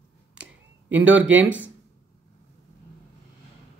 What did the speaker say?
Indoor games.